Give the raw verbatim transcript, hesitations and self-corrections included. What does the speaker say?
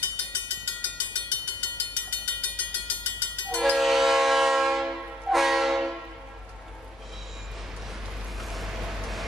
(no speech)